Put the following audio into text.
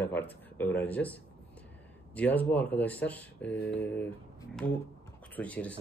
Artık öğreneceğiz. Cihaz bu arkadaşlar. Bu kutu içerisinde.